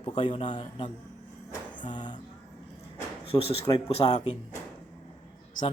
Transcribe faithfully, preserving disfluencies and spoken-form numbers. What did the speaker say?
Po kayo na nag uh, susubscribe po sa akin. Sana.